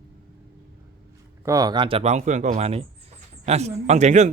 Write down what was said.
ก็การจัดวางของเครื่องก็ประมาณนี้นะฟังเสียงเครื่อง